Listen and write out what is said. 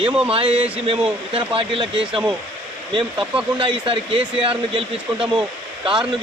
ఏమో మాయ చేసి మేము ఇతర పార్టీలకు వేసినాము. మేము తప్పకుండా ఈసారి కేసీఆర్ను గెలిపించుకుంటాము, కారును.